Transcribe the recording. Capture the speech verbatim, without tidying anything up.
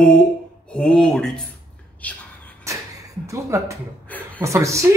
法律。どうなってんの？もうそれ C